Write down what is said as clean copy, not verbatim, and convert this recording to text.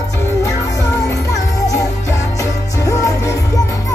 You, I'm so excited. You got to I just can't.